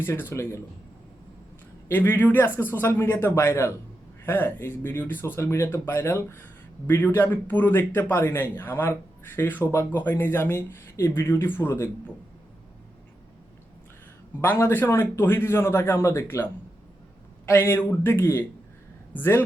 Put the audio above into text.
সাইডে চলে গেল। এই ভিডিওটি আজকে সোশ্যাল মিডিয়াতে ভাইরাল। হ্যাঁ, এই ভিডিওটি সোশ্যাল মিডিয়াতে ভাইরাল। ভিডিওটি আমি পুরো দেখতে পারি নাই, আমার সেই সৌভাগ্য হয়নি যে আমি এই ভিডিওটি পুরো দেখব। বাংলাদেশের অনেক তৌহিদি জনতাকে আমরা দেখলাম আইনের ঊর্ধ্বে গিয়ে জেল।